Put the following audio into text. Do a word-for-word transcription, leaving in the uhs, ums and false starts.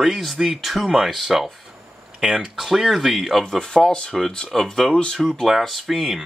Raise thee to myself, and clear thee of the falsehoods of those who blaspheme.